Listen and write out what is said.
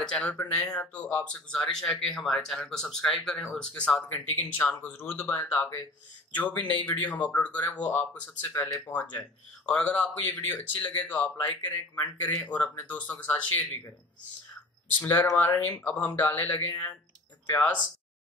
Channel पर नए हैं तो आपसे गुजारिश है कि हमारे चैनल को सब्सक्राइब करें और उसके साथ घंटी के निशान को ज़रूर दबाएं ताकि जो भी नई वीडियो हम अपलोड करें वो आपको सबसे पहले पहुंच जाए। और अगर आपको ये वीडियो अच्छी लगे तो आप लाइक करें, कमेंट करें और अपने दोस्तों के साथ शेयर भी करें। बिस्मिल्लाहिर्रहमानिर्रहीम। अब हम डालने लगे हैं प्याज।